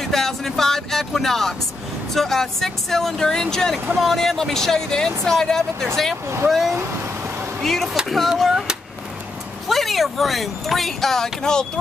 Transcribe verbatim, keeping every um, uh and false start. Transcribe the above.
two thousand five Equinox. So a uh, six-cylinder engine, and come on in, let me show you the inside of it. There's ample room, beautiful color, plenty of room. Three, uh, can hold three.